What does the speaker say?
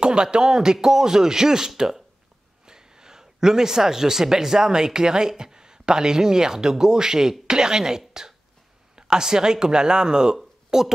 Combattants des causes justes. Le message de ces belles âmes éclairé par les lumières de gauche est clair et net, acéré comme la lame.